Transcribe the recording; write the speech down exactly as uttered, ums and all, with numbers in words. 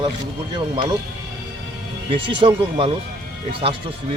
শুরু করছি এবং মানুষ, বেশি সংখ্যক মানুষ এই স্বাস্থ্য শিবির।